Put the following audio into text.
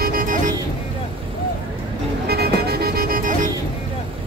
(no speech)